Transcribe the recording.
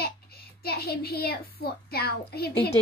Get him here foot out. Him.